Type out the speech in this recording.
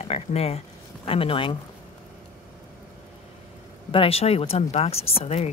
Meh. I'm annoying. But I show you what's on the boxes, so there you